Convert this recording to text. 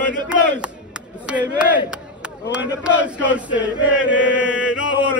When the Blues steaming in, when the Blues go steaming in, I want.